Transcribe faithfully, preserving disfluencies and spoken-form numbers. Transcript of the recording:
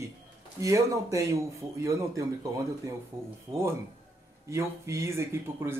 E eu não tenho, e eu não tenho micro-ondas, eu tenho o forno. E eu fiz aqui pro Cruz.